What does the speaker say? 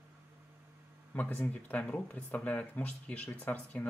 Магазин VIPTime.ru представляет мужские швейцарские.